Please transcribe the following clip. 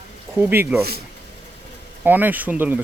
খুবই গ্লসি, অনেক সুন্দর কিন্তু।